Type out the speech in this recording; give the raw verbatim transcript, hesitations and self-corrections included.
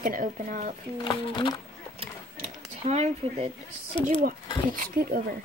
Gonna open up. Mm-hmm. Time for the Decidueye. Scoot over.